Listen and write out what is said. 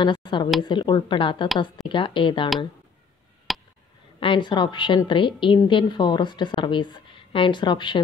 സർവീസിൽ ഉൾപ്പെടാത്ത തസ്തിക ഏതാണ്? Answer option 3, Indian Forest Service. Answer option.